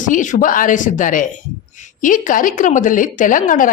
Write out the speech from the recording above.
ಶುಭ ಹಾರೈಸಿದ್ದಾರೆ. ಈ ಕಾರ್ಯಕ್ರಮದಲ್ಲಿ ತೆಲಂಗಾಣ.